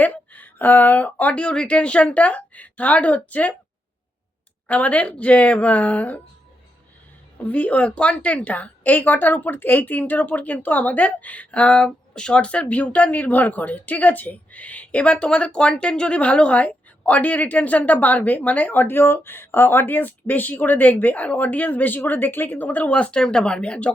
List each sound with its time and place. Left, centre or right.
0.0 s a sound: left
1.5 s a woman's voice: left
4.7 s a woman's voice: left
7.4 s a woman's voice: left
22.9 s a woman's voice: left